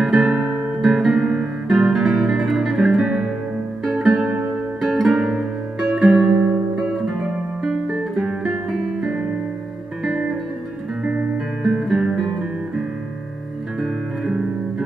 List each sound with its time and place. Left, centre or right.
0.0 s guitar: centre
3.8 s music: centre
11.1 s music: right
11.9 s music: centre
14.2 s music: centre